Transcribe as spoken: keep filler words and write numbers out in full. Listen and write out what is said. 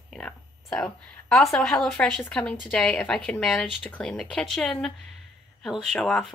You know. So also HelloFresh is coming today. If I can manage to clean the kitchen, I will show off.